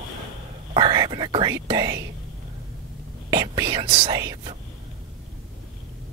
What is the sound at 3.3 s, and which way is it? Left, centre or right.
Speech, centre.